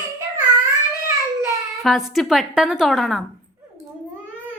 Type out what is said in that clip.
First പെട്ടെന്ന് തൊടണം.